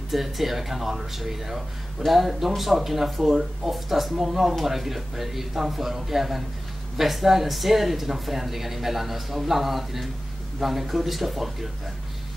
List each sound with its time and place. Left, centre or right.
0.1 s speech: centre